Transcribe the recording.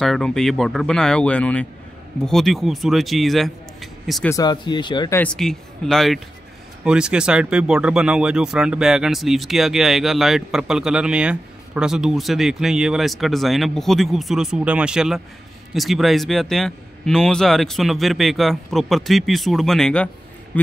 साइडों पे ये बॉर्डर बनाया हुआ है इन्होंने, बहुत ही खूबसूरत चीज़ है। इसके साथ ये शर्ट है इसकी लाइट, और इसके साइड पे बॉर्डर बना हुआ है जो front back and sleeves के आगे आएगा। Light purple colour में है, थोड़ा सा दूर से देख लें, ये वाला इसका डिज़ाइन है। बहुत ही खूबसूरत सूट है माशाल्लाह। इसकी प्राइस पे आते हैं 9190 रुपये का proper 3 piece suit बनेगा।